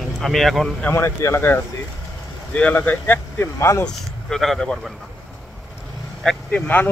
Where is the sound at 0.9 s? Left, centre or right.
Left.